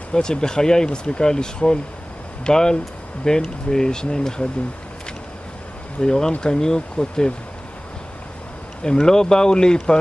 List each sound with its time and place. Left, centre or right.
0.1 s speech: centre
5.9 s speech: centre
8.8 s speech: centre